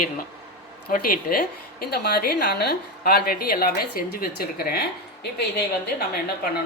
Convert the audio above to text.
ஒட்டிட்டு இந்த மாதிரி நான் ஆல்ரெடி எல்லாமே செஞ்சு வச்சுருக்கிறேன். இப்போ இதை வந்து நம்ம என்ன பண்ணணும்?